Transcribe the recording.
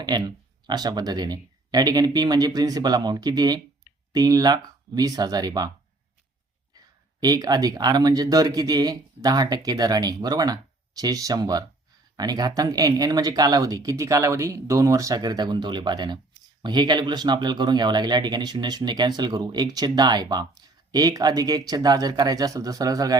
N अशा पद्धतीने. या ठिकाणी पी म्हणजे प्रिन्सिपल अमाऊंट किती आहे? 3,20,000 आहे पहा. एक अधिक आर म्हणजे दर किती आहे? 10% दराने, बरोबर ना? छेद 100 आणि घातांक एन. एन म्हणजे कालावधी. किती कालावधी? 2 वर्षाकरिता गुंतवले पहा त्यानं. मग हे कॅल्क्युलेशन आपल्याला करून घ्यावं लागेल. या ठिकाणी शून्य शून्य कॅन्सल करू. 1/10 आहे पहा. एक अधिक 1/10 जर करायचं असेल तर सरळ सरळ काय?